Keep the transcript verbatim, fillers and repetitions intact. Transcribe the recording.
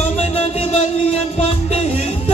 Lamena de Valian Pandey.